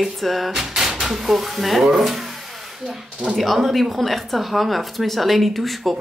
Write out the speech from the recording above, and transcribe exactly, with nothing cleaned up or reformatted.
Uh, gekocht net. Ja. Want die andere die begon echt te hangen. Of tenminste alleen die douchekop.